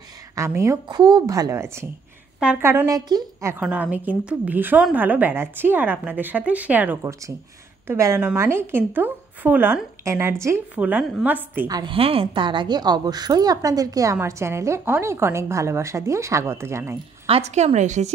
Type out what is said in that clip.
আমিও খুব ভালো আছি। তার কারণ একই, এখনও আমি কিন্তু ভীষণ ভালো বেড়াচ্ছি আর আপনাদের সাথে শেয়ারও করছি। তো বেড়ানো মানেই কিন্তু full on energy, full on মাস্তি। আর হ্যাঁ, তার আগে অবশ্যই আপনাদেরকে আমার চ্যানেলে অনেক অনেক ভালোবাসা দিয়ে স্বাগত জানাই। আজকে আমরা এসেছি।